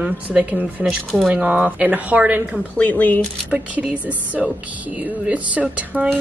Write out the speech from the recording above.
So they can finish cooling off and harden completely. But Kitty's is so cute. It's so tiny.